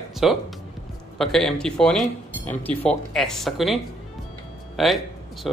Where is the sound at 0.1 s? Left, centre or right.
Centre.